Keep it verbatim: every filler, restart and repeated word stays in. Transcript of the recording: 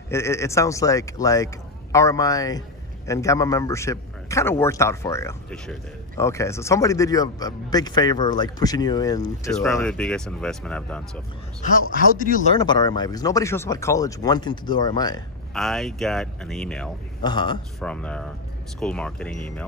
It, it, it sounds like like R M I and GAMA membership Right. kind of worked out for you. It sure did. Okay, so somebody did you a, a big favor, like pushing you in. It's probably the biggest investment I've done so far. So. How, how did you learn about R M I? Because nobody shows up at college wanting to do R M I. I got an email Uh-huh. from the school marketing email.